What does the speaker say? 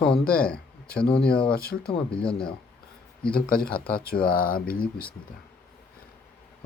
좋은데 제노니아가 7등을 밀렸네요. 2등까지 갔다 쫙 밀리고 있습니다.